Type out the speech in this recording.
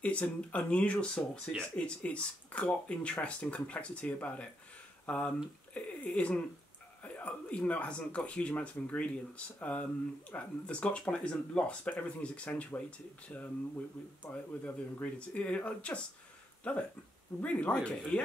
It's an unusual sauce. It's got interest and complexity about it. It isn't, even though it hasn't got huge amounts of ingredients, the Scotch bonnet isn't lost, but everything is accentuated with other ingredients. I just love it. Really like it.